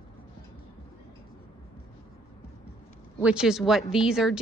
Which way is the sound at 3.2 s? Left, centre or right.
Centre.